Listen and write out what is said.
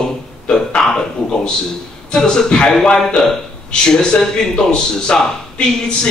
的大本部公司。这个是台湾的学生运动史上第一次。